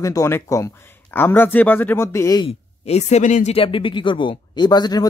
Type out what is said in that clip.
কিন্তু অনেক কম। আমরা যে বাজেটের মধ্যে এই 7 ইঞ্চি ট্যাবটি বিক্রি করব, এই বাজেটের মধ্যে।